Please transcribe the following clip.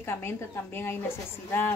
También hay necesidad.